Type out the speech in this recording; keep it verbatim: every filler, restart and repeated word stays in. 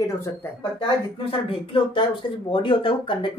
हो सकता है। पता है जितने सारे व्हीकल होता है उसका जो बॉडी होता है वो कंडक्टिंग।